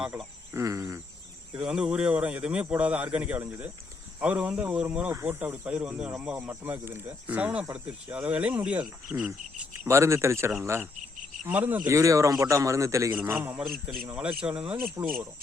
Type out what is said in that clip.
பார்க்கலாம். இது வந்து ஊரியா உரம் எதுவுமே போடாத ஆர்கானிக்கா விளைஞ்சது. அவர் வந்து ஒரு முறை போட்டு அப்படி பயிர் வந்து ரொம்ப மட்டமா இருக்குதுன்ட்டு சவனா படுத்துருச்சு. அதை விளைய முடியாது. மருந்து தெளிச்சிடறாங்களா? மருந்து யூரியா உரம் போட்டால் மருந்து தெளிக்கணுமா? ஆமா, மருந்து தெளிக்கணும். வளர்ச்சி வரணும்னா இந்த புழு வரும்.